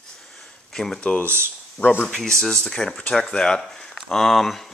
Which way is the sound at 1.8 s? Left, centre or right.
Left.